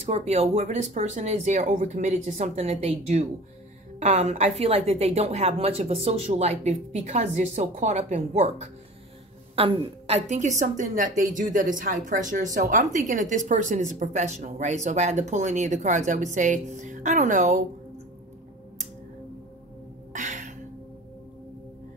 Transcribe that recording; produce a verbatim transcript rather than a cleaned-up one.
Scorpio, whoever this person is, they are overcommitted to something that they do. Um, I feel like that they don't have much of a social life because they're so caught up in work. Um, I think it's something that they do that is high pressure. So I'm thinking that this person is a professional, right? So if I had to pull any of the cards, I would say, I don't know.